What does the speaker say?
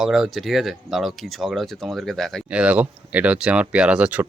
ঝগড়া হচ্ছে, ঠিক আছে, দাঁড়াও কি ঝগড়া হচ্ছে তোমাদেরকে দেখাই। এই দেখো, এটা হচ্ছে আমার পেয়ারা ছোট্ট।